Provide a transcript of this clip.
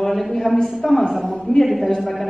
olla niin kuin ihan missä tahansa, mutta mietitään just vaikka.